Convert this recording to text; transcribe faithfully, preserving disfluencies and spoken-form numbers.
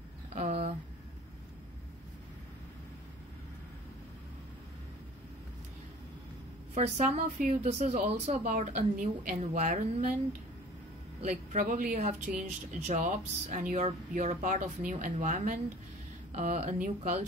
Uh, for some of you, this is also about a new environment. Like probably you have changed jobs and you're, you're a part of new environment, uh, a new culture.